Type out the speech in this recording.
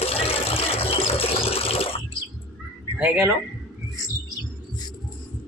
হয়ে গেল।